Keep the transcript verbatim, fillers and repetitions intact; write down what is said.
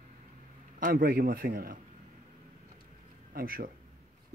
I'm breaking my finger now. I'm sure.